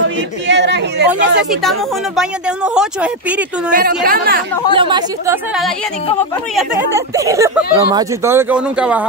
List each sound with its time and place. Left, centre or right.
0.5 s a sound: right
1.5 s speech: centre
3.7 s a woman's voice: right
4.7 s speech: centre
6.5 s speech: centre